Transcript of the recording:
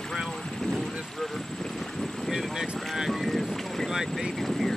Around on this river in the next 5 years. It's gonna be like Navy Pier.